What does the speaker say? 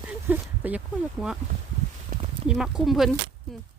แต่อยากหัวอยากหัว หิมะคลุมเพิ่น